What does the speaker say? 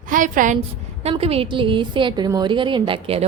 Hi friends, നമുക്ക് വീട്ടിൽ easy ആയിട്ടൊരു മോരുകറി ഉണ്ടാക്കിയാലോ?